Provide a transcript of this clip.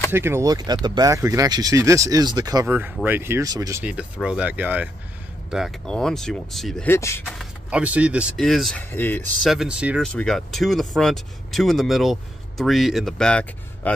Taking a look at the back, we can actually see this is the cover right here, so we just need to throw that guy back on so you won't see the hitch. Obviously, this is a 7-seater, so we got 2 in the front, 2 in the middle, 3 in the back.